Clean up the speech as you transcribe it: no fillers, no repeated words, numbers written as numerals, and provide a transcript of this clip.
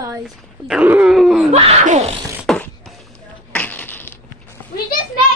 Guys. We just met.